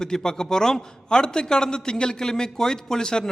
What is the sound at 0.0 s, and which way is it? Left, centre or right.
A man's voice, left.